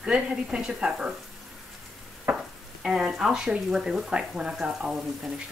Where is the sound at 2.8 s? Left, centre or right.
Centre.